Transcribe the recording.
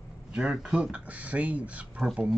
Jared Cook, Saints, purple.